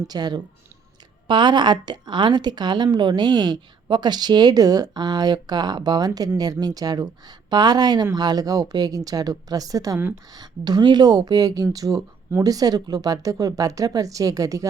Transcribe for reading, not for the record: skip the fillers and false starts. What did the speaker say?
ఆనతి కాలంలోనే ఒక షేడ్ ఆ యొక్క భవంతిని నిర్మించాడు. పారాయణం హాలుగా ఉపయోగించాడు. ప్రస్తుతం ధునిలో ఉపయోగించు ముడి సరుకులు భద్రపరిచే గదిగా.